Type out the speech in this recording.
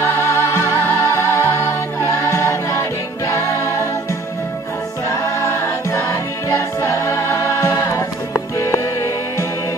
Angka na denggan, asa tarida sasude.